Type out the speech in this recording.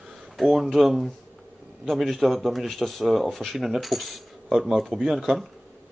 Und damit ich das auf verschiedenen Netbooks halt mal probieren kann.